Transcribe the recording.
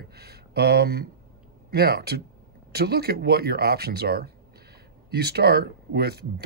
Now, to look at what your options are, you start with